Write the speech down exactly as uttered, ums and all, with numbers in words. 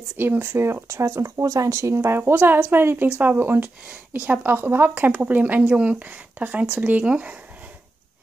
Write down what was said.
Jetzt eben für Schwarz und Rosa entschieden, weil Rosa ist meine Lieblingsfarbe und ich habe auch überhaupt kein Problem, einen Jungen da reinzulegen.